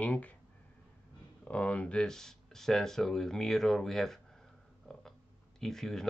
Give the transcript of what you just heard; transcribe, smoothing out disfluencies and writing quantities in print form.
On this sensor with mirror we have, if you is